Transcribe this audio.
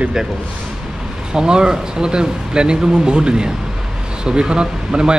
খঙৰ আচলতে প্লেনিংটো মোৰ বহুত দিনীয়া। ছবিখনত মানে মই।